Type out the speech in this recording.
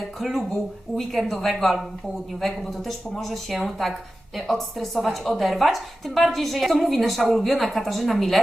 Klubu weekendowego albo południowego, bo to też pomoże się tak odstresować, oderwać. Tym bardziej, że jak to mówi nasza ulubiona Katarzyna Miller,